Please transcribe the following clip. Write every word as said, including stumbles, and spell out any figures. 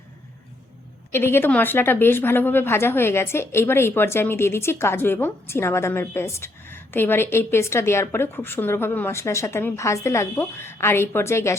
এদিকে তো মশলাটা বেশ ভালোভাবে ভাজা হয়ে গেছে। এইবারে এই পর্যায়ে আমি দিয়ে দিচ্ছি কাজু এবং চীনাবাদামের পেস্ট। তো এবারে এই পেস্টটা দেওয়ার পরে খুব সুন্দরভাবে মশলার সাথে আমি ভাজতে লাগবো। আর এই পর্যায়ে গ্যাস।